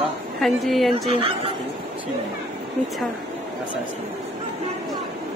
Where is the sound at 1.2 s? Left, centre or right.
Right.